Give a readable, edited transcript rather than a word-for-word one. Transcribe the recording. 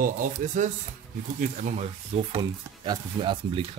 So, auf ist es. Wir gucken jetzt einfach mal so vom ersten Blick rein.